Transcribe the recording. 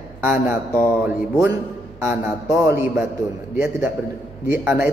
Ana talibun, ana talibatun. Dia tidak ana.